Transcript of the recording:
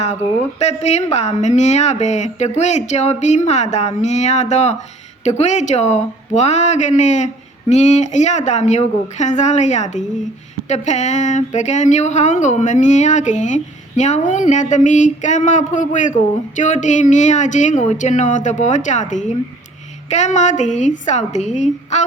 ကိုပက်ပင်းပါမမြင်ရဘဲတကွေ့ကျော်ပြီးမှသာမြင်ရသောတကွေ့ကျော်ဘွားကနေမြင်အရသာမျိုးကိုခံစားလိုက်ရသည်။တဖန်ပုဂံမြို့ဟောင်းကိုမမြင်ရခင်ညောင်ဦးနတ်သမီးကမ်းမဖွေးဖွေးကိုကြိုတင်မြင်ရခြင်းကိုကျွန်တော်သဘောကျသည်။ကမ်းမသည်စောက်သည်အောက်။